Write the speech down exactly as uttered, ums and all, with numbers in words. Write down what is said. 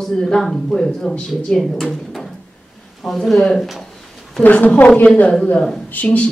是让你会有这种邪见的问题的。好，这个这个是后天的这个熏习。